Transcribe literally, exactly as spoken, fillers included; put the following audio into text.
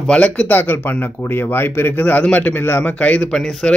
வழக்கு தாக்கல் பண்ணக்கூடிய வாய்ப்பு இருக்குது. அது மட்டும் இல்லாமல் கைது பண்ணி சிறை